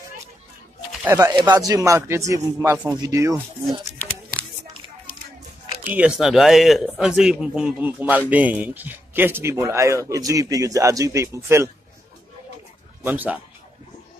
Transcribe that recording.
E pa diri mal, e diri pou m al fè yon videyo. Kiyès nan do? Ay, an diri pou m al benyen. Kiyès ki pi bon la? Ay, e diri peyi, yo di, a diri peyi pou m fè l. Ban m sa.